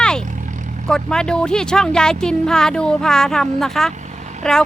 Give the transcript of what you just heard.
กดมาดูที่ช่องยายจินพาดูพาทำนะคะ เรา